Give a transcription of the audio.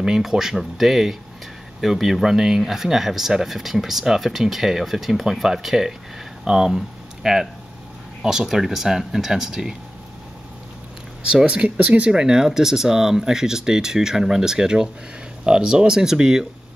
The main portion of the day, it will be running, I think I have it set at 15K or 15.5K at also 30% intensity. So as you can see right now, this is actually just day two trying to run the schedule. The Zoa seems to be